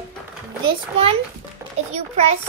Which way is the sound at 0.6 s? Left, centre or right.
Right.